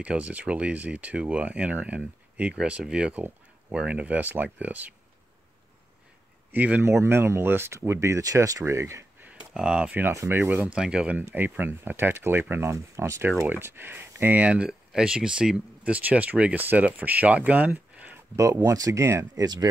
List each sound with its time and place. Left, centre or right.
0.0 s speech: right
6.5 s speech: right
6.8 s speech: right
8.6 s speech: right
9.5 s speech: centre
10.3 s speech: right
10.7 s speech: centre
11.3 s speech: right
12.7 s speech: right
13.5 s speech: right
14.7 s speech: centre
15.8 s speech: right
17.6 s a sound: right
18.3 s speech: right